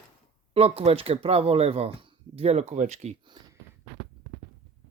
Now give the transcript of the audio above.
Lokóweczkę prawo, lewo. Dwie lokóweczki.